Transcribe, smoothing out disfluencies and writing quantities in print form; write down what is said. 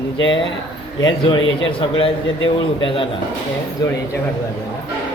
जे हे जोळयेचेर सगळें जें देवूळ उबें जालां तें जोळयेच्या खातीर जालां.